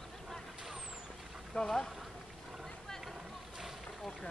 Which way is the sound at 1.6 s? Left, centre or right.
Centre.